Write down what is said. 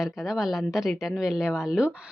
కదా! వాళ్ళంతా రిటర్న్ వెళ్ళేవాళ్ళు.